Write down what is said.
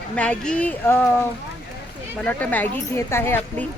Maggi, मला वाटतं Maggi घेत आहे आपली.